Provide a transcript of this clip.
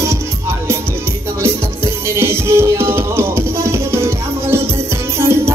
อะไรคือที่ต้องเล่นต้องเซ็นแน่ๆเชียว ก็เที่ยวไปแล้วมันก็เลยไปแต่งกัน